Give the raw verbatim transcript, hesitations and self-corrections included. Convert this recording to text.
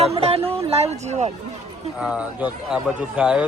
ગામડાનું લાઈવ જીવન. હા, જો આ બાજુ ગાયો.